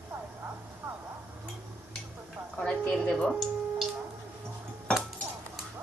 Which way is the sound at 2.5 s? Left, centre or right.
Centre.